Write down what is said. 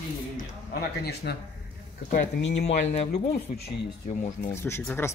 Или нет. Она, конечно, какая-то минимальная в любом случае есть, ее можно увидеть. Слушай, как раз.